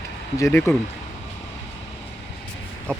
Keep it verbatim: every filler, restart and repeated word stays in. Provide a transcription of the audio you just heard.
जेणेकरून.